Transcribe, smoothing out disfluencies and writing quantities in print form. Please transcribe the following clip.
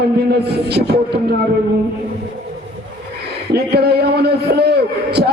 మంది నశించిపోతున్నారు. ఇక్కడ యవనస్తులు.